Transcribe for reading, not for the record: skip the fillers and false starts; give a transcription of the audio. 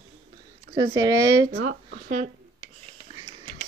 Så ser det ut. Ja, och sen.